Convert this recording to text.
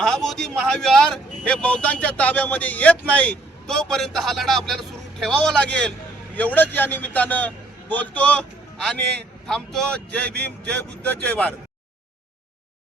महाबोधी महाविहार हे बौद्धांच्या ताब्यामध्ये येत नाही तोपर्यंत हा लढा आपल्याला सुरू ठेवावा लागेल. एवढंच या निमित्तानं बोलतो आणि थांबतो. जय भीम, जय बुद्ध, जय भारत.